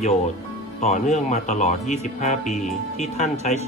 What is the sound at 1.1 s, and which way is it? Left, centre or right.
Speech, centre.